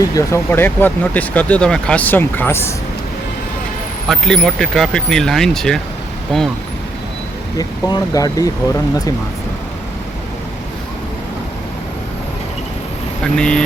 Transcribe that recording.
ગયો છું, પણ એક વાત નોટિસ કરજો તમે ખાસમ ખાસ, આટલી મોટી ટ્રાફિકની લાઈન છે પણ એક પણ ગાડી હોર્ન નથી મારતી. અને